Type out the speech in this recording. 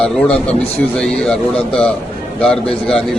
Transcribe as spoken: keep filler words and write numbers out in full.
ఆ రోడ్ అంతా మిస్యూజ్ అయ్యి ఆ రోడ్ అంతా గార్బేజ్ కానీ.